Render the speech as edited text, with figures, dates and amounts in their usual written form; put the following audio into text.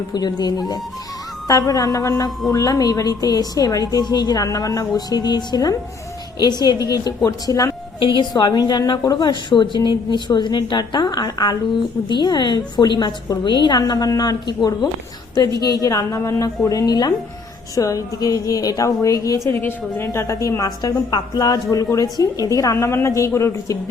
পুজো দিয়ে নিলে। তারপর রান্নাবান্না করলাম। এই বাড়িতে এসে এই যে রান্নাবান্না বসিয়ে দিয়েছিলাম। এসে এদিকে যে করছিলাম, এদিকে সয়াবিন রান্না করবো আর সজনের ডাঁটা আর আলু দিয়ে ফলি মাছ করবো। এই রান্নাবান্না আর কি করব। তো এদিকে এই যে রান্নাবান্না করে নিলাম। এদিকে এই যে এটাও হয়ে গিয়েছে। এদিকে সজনের ডাঁটা দিয়ে মাছটা একদম পাতলা ঝোল করেছি। এদিকে রান্নাবান্না যেই করে উঠেছি।